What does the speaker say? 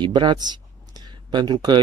Brați, pentru că